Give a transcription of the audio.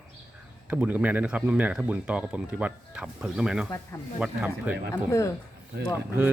ถ้าบุญกับแม่ได้นะครับน้องแม่กับถ้าบุญต่อกับผมที่วัดถ้ำเผิงเนาะแม่เนาะ วัดธรรม วัดถ้ำเผิงครับผม อำเภอบอก อำเภอ